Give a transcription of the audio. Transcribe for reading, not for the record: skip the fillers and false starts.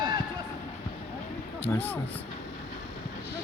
Nice.